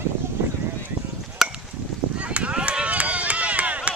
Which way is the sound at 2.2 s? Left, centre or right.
Right.